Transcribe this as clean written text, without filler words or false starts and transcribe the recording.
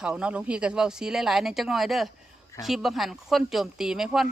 เขาเนาะหลวงพี่ก็เว้าสีหลายๆในจักหน่อยเด้อ ครับ คลิปบางหันคนโจมตีไม่พ้น